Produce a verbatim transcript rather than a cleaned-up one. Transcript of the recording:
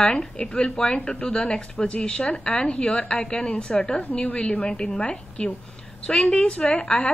And it will point to, to the next position, and here I can insert a new element in my queue. So in this way I have